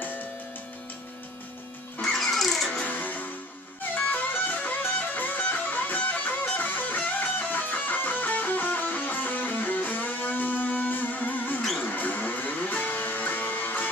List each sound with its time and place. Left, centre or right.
2.0 s music: centre
2.8 s music: left